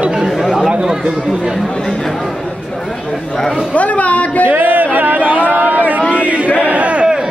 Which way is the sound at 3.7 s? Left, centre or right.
Left.